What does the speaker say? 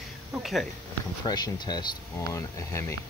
Okay, a compression test on a Hemi.